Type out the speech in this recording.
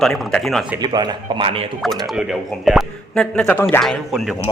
ตอนนี้ผมจัดที่นอนเสร็จเรียบร้อยแล้วประมาณนี้นะทุกคนนะเออเดี๋ยวผมจะน่าจะต้องย้ายนะทุกคนเดี๋ยวผม